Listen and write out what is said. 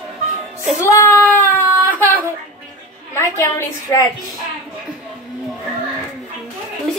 Slow! I can't really stretch.